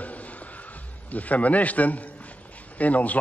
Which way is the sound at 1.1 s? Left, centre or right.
Left.